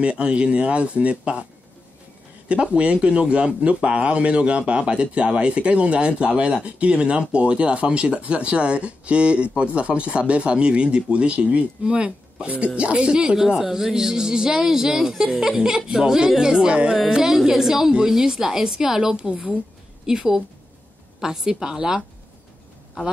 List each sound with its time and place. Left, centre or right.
0.0 s speech: right
2.4 s speech: right
13.4 s speech: centre
17.1 s speech: centre
18.9 s speech: right
20.1 s speech: centre